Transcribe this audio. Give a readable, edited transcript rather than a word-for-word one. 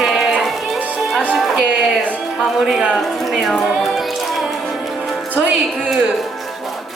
아쉽게 마무리가 됐네요. 저희 그.